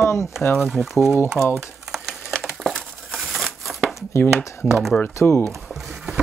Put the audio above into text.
And let me pull out unit number 2.